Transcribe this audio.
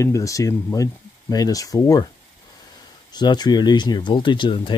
By the same amount, minus 4. So that's where you're losing your voltage at the